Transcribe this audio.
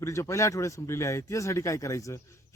एप्रिलच्या पहिल्या आठवड्यात संपलेली आहे, त्यासाठी काय करायचं?